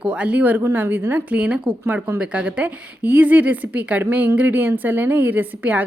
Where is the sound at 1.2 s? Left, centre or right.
Centre.